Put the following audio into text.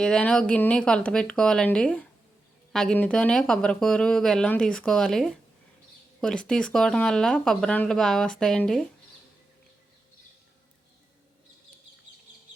ఏదైనా ఒక గిన్నె కొలత పెట్టుకోవాలండి. ఆ గిన్నెతోనే కొబ్బరికూరు బెల్లం తీసుకోవాలి. కొలిసి తీసుకోవడం వల్ల కొబ్బరి ఉండలు బాగా వస్తాయండి.